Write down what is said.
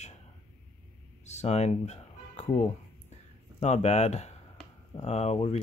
Signed, cool. Not bad. What do we